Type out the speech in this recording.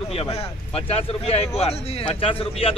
રૂપિયા ભાઈ, 50 રૂપિયા એક વાર, 50 રૂપિયા.